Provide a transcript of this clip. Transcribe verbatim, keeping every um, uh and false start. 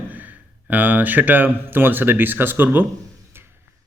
সেটা তোমাদের সাথে ডিসকাস করব।